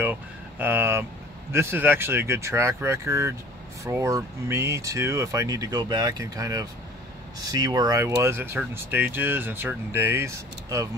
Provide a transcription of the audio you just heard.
This is actually a good track record for me too, if I need to go back and kind of see where I was at certain stages and certain days of